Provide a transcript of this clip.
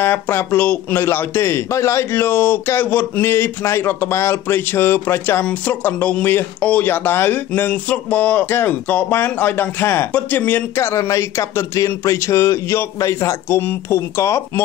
ប្រាប់លោកនៅឡើយទេ។ ដោយឡែកលោកកែវវុធ នាយផ្នែករដ្ឋបាលព្រៃឈើប្រចាំស្រុកអណ្ដូងមាសអូយ៉ាដាវ និងស្រុកបកែវ ក៏បានឲ្យដឹងថា ពិតជាមានករណីកាប់ទន្ទ្រានព្រៃឈើយកដីសហគមន៍ភូមិកប។